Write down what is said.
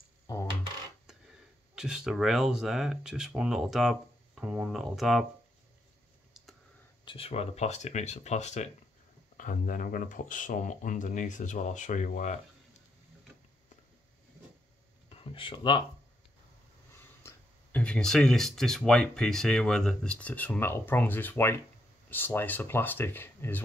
on just the rails there, just one little dab and one little dab, just where the plastic meets the plastic. And then I'm going to put some underneath as well. I'll show you where. Shut that. If you can see this white piece here where there's some metal prongs, this white slice of plastic is